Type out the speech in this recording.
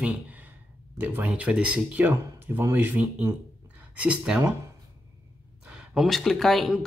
A gente vai descer aqui, ó, e vamos vir em Sistema. Vamos clicar em